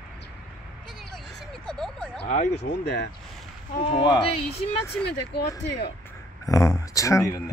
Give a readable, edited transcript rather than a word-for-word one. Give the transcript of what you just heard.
이거 20m 넘어요? 아, 이거 좋은데. 좋아. 네, 20만 치면 될 것 같아요. 참.